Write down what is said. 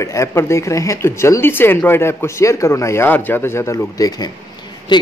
App पर देख रहे हैं तो जल्दी से एंड्रॉयड ऐप को शेयर करो ना यार, ज़्यादा से ज़्यादा लोग देखें। ठीक।